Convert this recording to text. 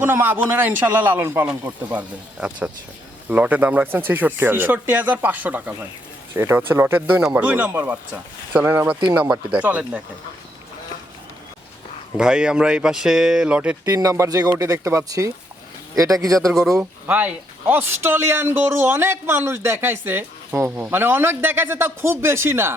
কোনো মা বোনেরা ইনশাল্লাহ লালন পালন করতে পারবে। আচ্ছা আচ্ছা, লটের দাম রাখছেন 66,000। 66,500 টাকা ভাই। এটা হচ্ছে লটের 2 নম্বর গরু। 2 নম্বর বাচ্চা। চলেন আমরা 3 নম্বরটি দেখাই। চলেন দেখেন। ভাই আমরা এই পাশে লটের 3 নাম্বার যে গরুটি দেখতে পাচ্ছি, এটা কি জাতের গরু? ভাই অস্ট্রেলিয়ান গরু অনেক মানুষ দেখাইছে, মানে অনেক দেখাইছে, তা খুব বেশি না।